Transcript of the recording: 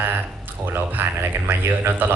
โหเราผ่านอะไรกันมาเยอะเนอะตลอด